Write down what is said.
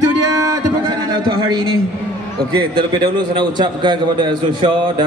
Itu dia tepukan anda untuk hari ini. Okey, terlebih dahulu saya nak ucapkan kepada Astro Shaw dan